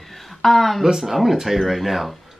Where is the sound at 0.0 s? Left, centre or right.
Centre.